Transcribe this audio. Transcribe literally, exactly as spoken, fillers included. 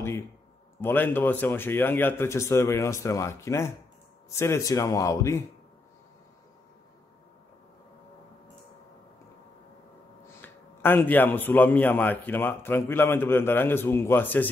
Volendo possiamo scegliere anche altri accessori per le nostre macchine. Selezioniamo Audi. Andiamo sulla mia macchina, ma tranquillamente potete andare anche su un qualsiasi